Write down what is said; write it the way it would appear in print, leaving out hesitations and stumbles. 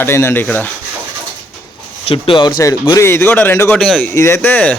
అయిందండి ఇక్కడ చుట్టూ అవుట్ సైడ్. గురి ఇది కూడా రెండు కోటింగ్. ఇదైతే.